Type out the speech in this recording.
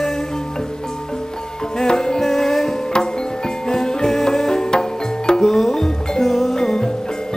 Eling, eling, kudu.